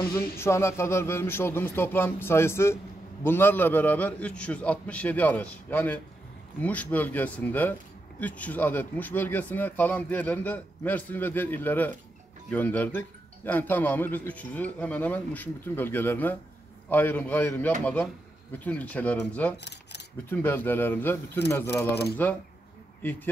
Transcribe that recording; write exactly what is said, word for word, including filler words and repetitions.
Şu ana kadar vermiş olduğumuz toplam sayısı bunlarla beraber üç yüz altmış yedi araç. Yani Muş bölgesinde üç yüz adet Muş bölgesine, kalan diğerlerini de Mersin ve diğer illere gönderdik. Yani tamamı biz üç yüzü hemen hemen Muş'un bütün bölgelerine ayrım gayrım yapmadan bütün ilçelerimize, bütün beldelerimize, bütün mezralarımıza ihtiyaç